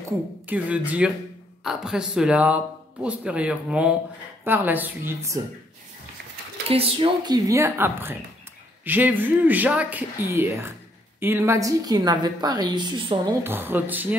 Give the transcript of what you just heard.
Coup, qui veut dire après cela, postérieurement, par la suite. Question qui vient après. J'ai vu Jacques hier. Il m'a dit qu'il n'avait pas réussi son entretien.